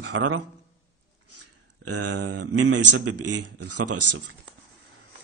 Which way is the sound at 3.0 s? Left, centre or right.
Right.